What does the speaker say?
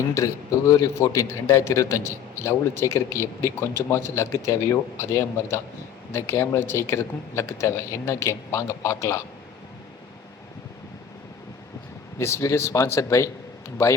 இன்று பிப்ரவரி 14, 2025. லவ்வில் ஜெயிக்கிறதுக்கு எப்படி கொஞ்சமாச்சும் லக்கு தேவையோ, அதே மாதிரி தான் இந்த கேமில் ஜெயிக்கிறதுக்கும் லக்கு தேவை. என்ன கேம்? வாங்க பார்க்கலாம். This video sponsored by.